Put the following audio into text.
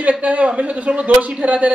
व्यक्ति है वो हमेशा दूसरों को दोषी ठहराते।